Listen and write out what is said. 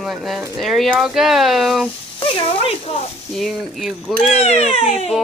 Like that. There y'all go. You glitter people.